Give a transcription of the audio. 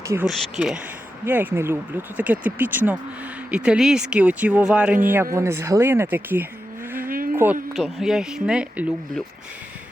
Такі горшки. Я їх не люблю. Тут таке типічно італійські, оті варені, як вони з глини, такі cotto. Я їх не люблю.